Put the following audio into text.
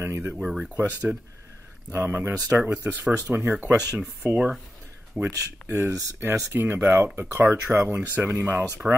Any that were requested. I'm going to start with this first one here, question 4, which is asking about a car traveling 70 miles per